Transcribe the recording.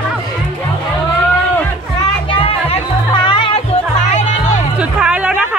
สุดท้ายแล้วนะคะ